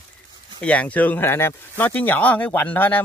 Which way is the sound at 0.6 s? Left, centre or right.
Centre.